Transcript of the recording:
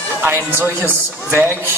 Ein solches Werk.